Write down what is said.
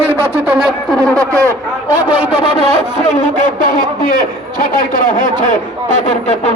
নির্বাচিত নেতৃবৃন্দকে অবৈধভাবে অস্ত্রের মুখে ধমক দিয়ে ছাঁটাই করা হয়েছে, তাদেরকে।